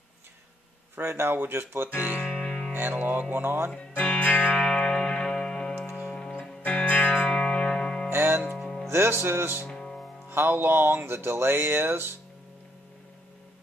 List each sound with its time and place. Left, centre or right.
0.9 s speech: right
2.2 s music: centre
2.7 s music: right
3.7 s speech: left
4.6 s music: centre
6.6 s music: left
8.1 s music: right
8.6 s music: centre
8.9 s music: right
9.7 s music: centre
10.3 s speech: right